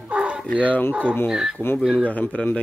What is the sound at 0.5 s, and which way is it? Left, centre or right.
Speech, left.